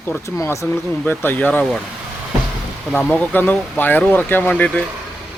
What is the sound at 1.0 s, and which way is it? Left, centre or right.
Speech, left.